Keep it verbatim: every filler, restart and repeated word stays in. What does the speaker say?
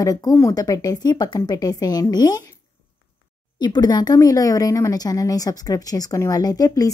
వరకు మూత పెట్టేసి పక్కన పెట్టేసేయండి. ఇప్పుడు దాకా మీలో ఎవరైనా మన ఛానల్ని సబ్స్క్రైబ్ చేసుకునే వాళ్ళైతే ప్లీజ్.